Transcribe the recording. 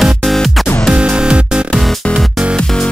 (no speech)